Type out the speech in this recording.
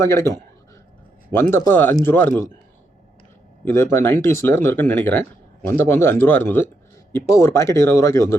தான் கிடைக்கும். வந்தப்போ 5 ரூபா இருந்தது. இது இப்போ 90ஸ்லேருந்து இருக்குன்னு நினைக்கிறேன். வந்தப்போ வந்து 5 ரூபா இருந்தது. இப்போ ஒரு பாக்கெட் 20 ரூபாய்க்கு வந்து.